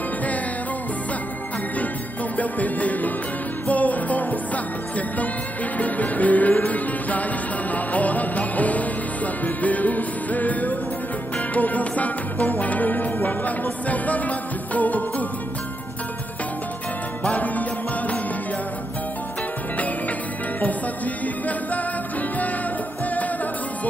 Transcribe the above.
Quero onça aqui no meu terreiro. Vou onça, sertão e mundo inteiro. Já está na hora da onça beber o seu. Vou dançar com a lua lá no céu da mar de fogo. Maria, Maria, onça de verdade, quero ter a luz.